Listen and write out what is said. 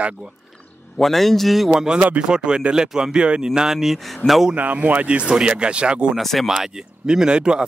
Wananchi Kwanza before tuendelee, tuambie wewe ni nani na wewe unaamuaje historia ya Gachagua, unasema aje? Mimi naitwa.